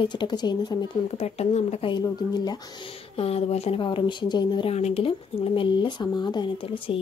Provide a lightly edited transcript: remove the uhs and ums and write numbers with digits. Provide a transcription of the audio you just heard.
വെച്ചിട്ടൊക്കെ ചെയ്യുന്ന സമയത്ത് നമുക്ക് പെട്ടെന്ന് നമ്മുടെ കയ്യിൽ ഒതുങ്ങില്ല. അതുപോലെ തന്നെ പവർ മെഷീൻ ചെയ്യുന്നവരാണെങ്കിലും നിങ്ങൾ മെല്ലെ സമാധാനത്തിൽ ചെയ്യുക.